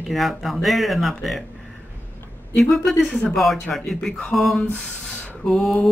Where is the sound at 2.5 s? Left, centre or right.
Centre.